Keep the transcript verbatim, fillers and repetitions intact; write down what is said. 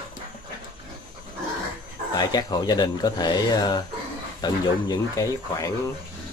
Tại các hộ gia đình có thể tận dụng những cái khoảng.